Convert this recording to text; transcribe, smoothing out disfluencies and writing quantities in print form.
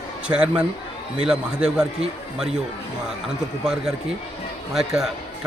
chairman మీలా మహాదేవ్ గారికి మరియు మా అనంత కృపాకర్ గారికి, మా యొక్క